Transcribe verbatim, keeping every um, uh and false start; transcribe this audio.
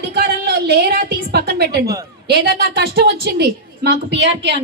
అధికారంలో లేరా తీసి పక్కన పెట్టండి. ఏదన్నా కష్టం వచ్చింది మాకు పిఆర్కే.